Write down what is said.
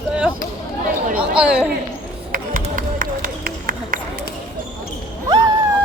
아, 예.